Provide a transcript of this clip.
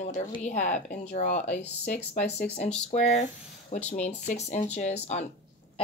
Whatever you have, and draw a 6 by 6 inch square, which means 6 inches on